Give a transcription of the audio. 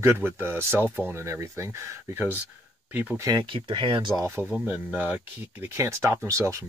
Good with the cell phone and everything, because people can't keep their hands off of them, and they can't stop themselves from